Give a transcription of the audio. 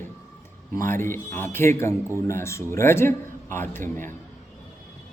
મારી આંખે કંકુના સૂરજ આથમ્યા.